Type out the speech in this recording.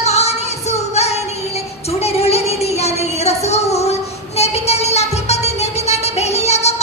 സുവനിലെ ചുടരുളി നിധിയാണ് റസൂൽ. നബികളിൽ അധിപതി നബി നട വെളിയക.